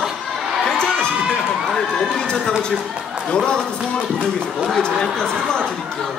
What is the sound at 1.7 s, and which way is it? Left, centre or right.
A man's voice, centre.